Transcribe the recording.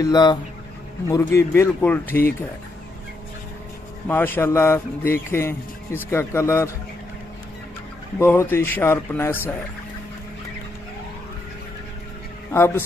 मुर्गी बिल्कुल ठीक है माशाल्लाह। देखें इसका कलर बहुत ही शार्पनेस है। अब।